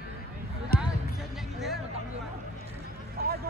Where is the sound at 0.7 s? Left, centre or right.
Left.